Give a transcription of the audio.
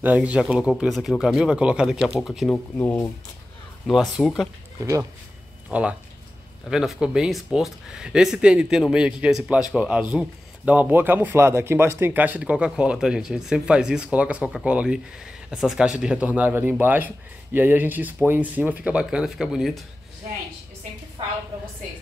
Né, a gente já colocou o preço aqui no caminho, vai colocar daqui a pouco aqui no açúcar. Quer ver? Ó lá. Tá vendo? Ficou bem exposto. Esse TNT no meio aqui, que é esse plástico azul, dá uma boa camuflada. Aqui embaixo tem caixa de Coca-Cola, tá, gente? A gente sempre faz isso, coloca as Coca-Cola ali, essas caixas de retornável ali embaixo, e aí a gente expõe em cima, fica bacana, fica bonito. Gente, eu sempre falo pra vocês,